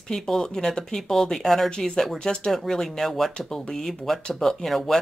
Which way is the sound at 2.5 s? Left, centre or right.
Centre.